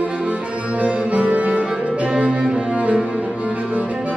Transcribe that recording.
(no speech)